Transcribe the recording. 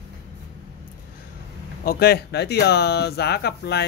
Ok, đấy thì giá cặp này.